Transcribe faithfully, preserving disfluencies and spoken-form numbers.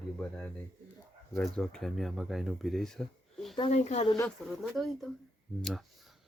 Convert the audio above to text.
બનાવે નહીં. ગાઈસ, જો ખેમી આમાં ગાયને ઊભી રહી છે. તને ખાધું દસ રોજ નતો દીધો. ના.